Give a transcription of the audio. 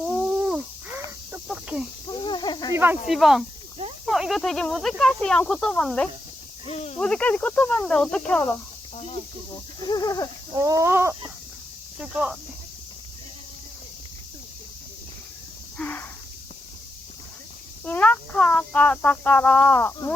오, 똑똑해. 지방, 지방. 어, 이거 되게 難しいやん言葉인데? 難しい言葉인데 어떻게 알아? 오, 그거. 田舎だから。